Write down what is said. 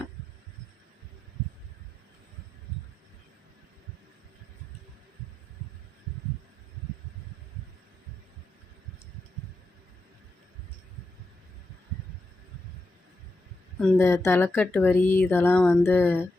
அந்த தலைக்கட்டு வரி இதெல்லாம் வந்து.